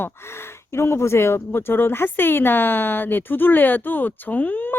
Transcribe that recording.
이런 거 보세요. 뭐 저런 핫세이나 네, 두둘레아도 정말.